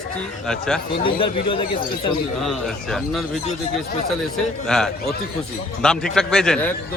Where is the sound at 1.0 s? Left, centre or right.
Centre.